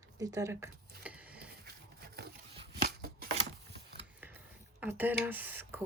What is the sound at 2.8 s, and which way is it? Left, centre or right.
Shuffling cards, right.